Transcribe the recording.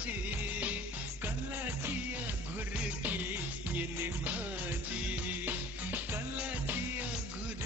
जि, कलाःचिया घुर्की न्यनेम्ह जि, कलाःचिया घुर्की।